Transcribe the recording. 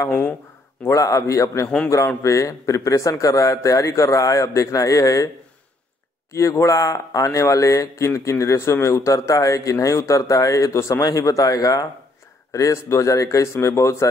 हूँ। घोड़ा अभी अपने होम ग्राउंड पे प्रिपरेशन कर रहा है, तैयारी कर रहा है। अब देखना यह है कि ये घोड़ा आने वाले किन किन रेसों में उतरता है कि नहीं उतरता है, ये तो समय ही बताएगा। रेस 2021 में बहुत सारे।